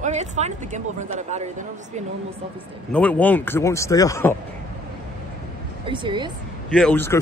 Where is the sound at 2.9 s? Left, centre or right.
Centre.